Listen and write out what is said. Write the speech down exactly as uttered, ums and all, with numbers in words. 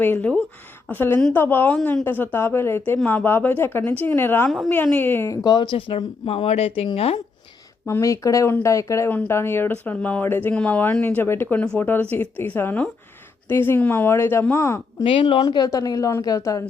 తాబేలు అసలు ఎంత బాగుందంటే అసలు తాబేలు అయితే. మా బాబు అయితే అక్కడి నుంచి ఇంక నేను రాను మమ్మీ అని గోల చేస్తున్నాడు మా వాడైతే. ఇంకా మమ్మీ ఇక్కడే ఉంటా ఇక్కడే ఉంటా అని ఏడుస్తున్నాడు మా వాడైతే. ఇంకా మా వాడిని నించోబెట్టి కొన్ని ఫోటోలు తీసి తీసాను. తీసి ఇంక మా వాడైతే అమ్మ నేను లోనికి వెళ్తాను నేను లోనికి వెళ్తాను.